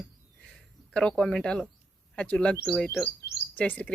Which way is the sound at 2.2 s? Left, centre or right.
Centre.